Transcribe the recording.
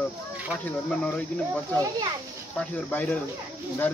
पाठेघरमा नरहिकन बच्चा पाठेघर बाहिर हुँदा।